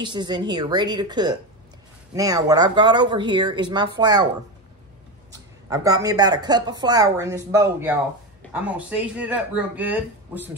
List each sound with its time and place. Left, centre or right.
0.0 s speech: centre
5.7 s speech: centre